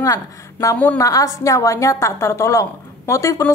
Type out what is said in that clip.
Namun naas nyawanya tak tertolong. Motif.